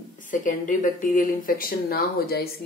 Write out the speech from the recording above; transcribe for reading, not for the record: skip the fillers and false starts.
Secondary bacterial infection ना हो जाए। इसलिए।